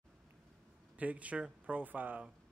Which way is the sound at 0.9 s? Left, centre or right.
Centre.